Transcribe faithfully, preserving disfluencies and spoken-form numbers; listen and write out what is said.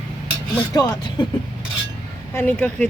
มันกอด อันนี้ก็คือ